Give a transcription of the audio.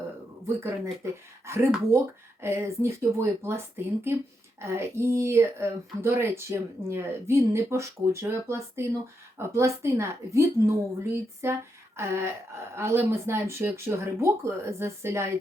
Викоренити грибок з нігтьової пластинки. І, до речі, він не пошкоджує пластину, пластина відновлюється, але ми знаємо, що якщо грибок заселяється,